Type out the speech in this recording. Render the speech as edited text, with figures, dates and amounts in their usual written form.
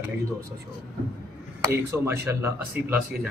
लें जी दोस्तों शौक। 100 माशाल्लाह 80 प्लस ये।